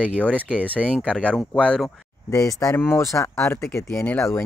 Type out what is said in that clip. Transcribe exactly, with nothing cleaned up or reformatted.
Seguidores que deseen encargar un cuadro de esta hermosa arte que tiene la dueña.